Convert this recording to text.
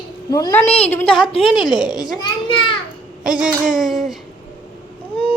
নোনা নেই, তুমি তো হাত ধুয়ে নিলে। এই যে, এই যে, এই যে।